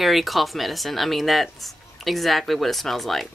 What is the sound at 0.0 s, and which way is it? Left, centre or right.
Speech, centre.